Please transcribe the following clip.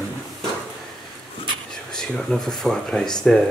So you've got another fireplace there.